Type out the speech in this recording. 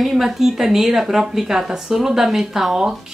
Matita nera però applicata solo da metà occhio.